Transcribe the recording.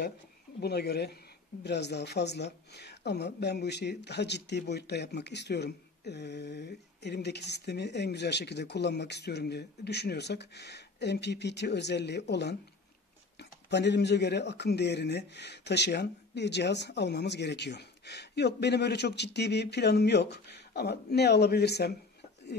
Buna göre biraz daha fazla ama ben bu işi daha ciddi boyutta yapmak istiyorum. Elimdeki sistemi en güzel şekilde kullanmak istiyorum diye düşünüyorsak MPPT özelliği olan, panelimize göre akım değerini taşıyan bir cihaz almamız gerekiyor. Yok, benim öyle çok ciddi bir planım yok ama ne alabilirsem.